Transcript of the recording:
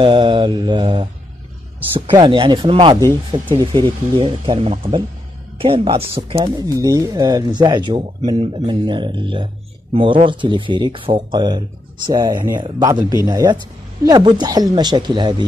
السكان يعني في الماضي في التليفيريك اللي كان من قبل، كان بعض السكان اللي انزعجوا من مرور التليفيريك فوق يعني بعض البنايات. لابد حل المشاكل هذه.